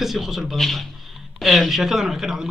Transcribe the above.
Kasii qosol badan tahay. Sheekadan waxay ka dhacday.